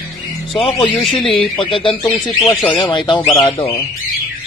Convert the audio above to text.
So ako usually, pagka gantong sitwasyon, yan, makita mo barado. Oh.